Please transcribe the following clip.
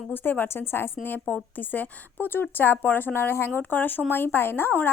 বুঝতেই পারছেন সায়েন্স নিয়ে পড়তিছে, প্রচুর চাপ পড়াশোনার, হ্যাং আউট করার সময়ই পায় না। ওর।